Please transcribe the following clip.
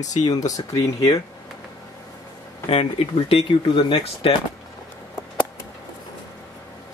See on the screen here, and it will take you to the next step.